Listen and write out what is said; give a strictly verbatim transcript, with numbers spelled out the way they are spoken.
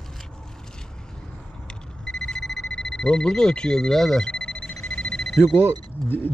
Oğlum burada ötüyor birader. Yok o.